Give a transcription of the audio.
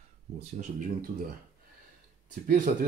Вот все наши движения туда. Теперь, соответственно,